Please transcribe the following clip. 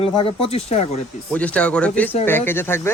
এগুলো থাকবে 25 টাকা করে পিস। 25 টাকা করে পিস, প্যাকেজে থাকবে।